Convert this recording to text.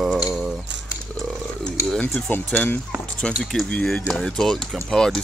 Anything from 10 to 20 kVA generator, you can power this.